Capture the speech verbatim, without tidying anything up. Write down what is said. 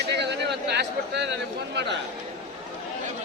ಒಂದು ತಾಸು ಬಿಟ್ಟರೆ ನನಗೆ ಫೋನ್ ಮಾಡ.